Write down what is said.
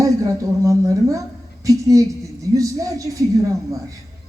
Belgrad ormanlarına pikniğe gidildi. Yüzlerce figüran var.